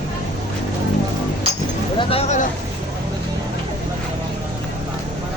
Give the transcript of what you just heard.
Wala tayo kala.